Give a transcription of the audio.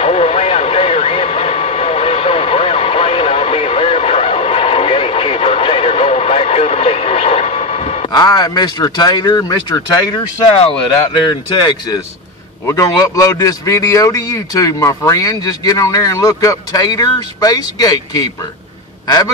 Old man Tater get back on this old ground plane, I'll be very proud. Gatekeeper Tater going back to the beans. All right, Mr. Tater, Mr. Tater Salad out there in Texas. We're going to upload this video to YouTube, my friend. Just get on there and look up Tater Space Gatekeeper. Have a